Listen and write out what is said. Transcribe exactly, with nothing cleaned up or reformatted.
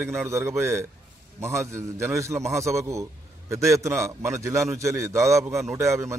నాడు జరగబోయే మహా జర్నలిస్టుల మహాసభకు పెద్ద ఎత్తున మన జిల్లా నుంచి దాదాపుగా నూట యాభై మంది.